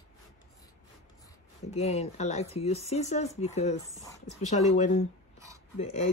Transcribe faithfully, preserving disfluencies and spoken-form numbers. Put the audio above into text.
Again, I like to use scissors because especially when the edge